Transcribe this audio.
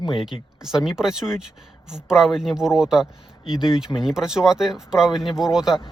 Які самі працюють в правильні ворота і дають мені працювати в правильні ворота.